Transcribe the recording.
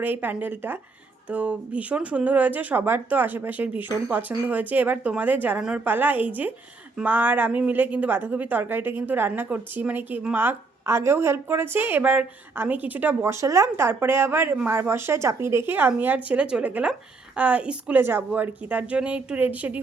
এই প্যান্ডেলটা। তো ভীষণ সুন্দর হয়েছে, সবার তো আশেপাশের ভীষণ পছন্দ হয়েছে। এবার তোমাদের জানানোর পালা, এই যে মা আর আমি মিলে কিন্তু বাঁধাকপির তরকারিটা কিন্তু রান্না করছি। মানে কি মা আগেও হেল্প করেছে, এবার আমি কিছুটা বসালাম, তারপরে আবার মার ভরসায় চাপিয়ে রেখে আমি আর ছেলে চলে গেলাম স্কুলে যাব আর কি। তার জন্য একটু রেডি সেডি।